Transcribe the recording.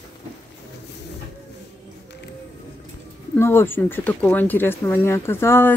Ну, в общем, ничего такого интересного не оказалось.